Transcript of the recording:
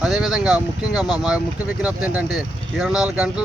అదేవిధంగా ముఖ్యంగా మా ముఖ్య విజ్ఞప్తి ఏంటంటే 24 గంటలు.